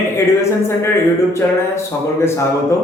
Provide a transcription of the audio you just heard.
Education centre YouTube চ্যানেলে সকলকে স্বাগত।